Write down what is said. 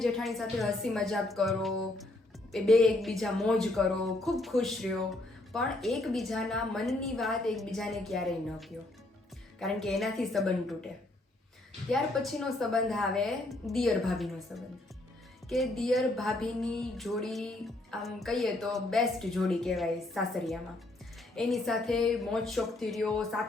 જેઠાણી સાથે હસી મજાક કરો, એ બે એકબીજા મોજ કરો, ખૂબ ખુશ રહ્યો, પણ એકબીજાના મનની વાત એકબીજાને ક્યારેય ન કહો, કારણ કે એનાથી સંબંધ તૂટે. ત્યાર પછીનો સંબંધ આવે દિયર ભાભીનો સંબંધ, કે દિયર ભાભીની જોડી આમ કહીએ તો બેસ્ટ જોડી કહેવાય સાસરિયામાં. એની સાથે મોજ શોખથી રહ્યો.